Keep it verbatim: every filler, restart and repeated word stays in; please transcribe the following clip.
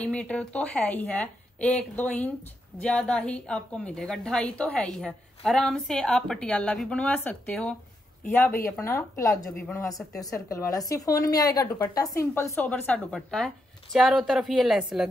Metre तो है ही है, एक दो इंच ज्यादा ही आपको मिलेगा, ढाई तो है ही है। आराम से आप पटियाला भी बनवा सकते हो या भाई अपना प्लाजो भी बनवा सकते हो सर्कल वाला। सिफोन में आएगा दुपट्टा, सिंपल सोबर सा दुपट्टा है, चारों तरफ ये लेस लग।